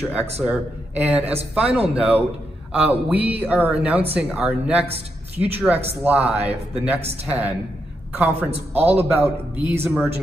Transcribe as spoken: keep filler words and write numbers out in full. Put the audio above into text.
Excerpt. And as a final note, uh, we are announcing our next FutureX Live, the Next ten conference, all about these emerging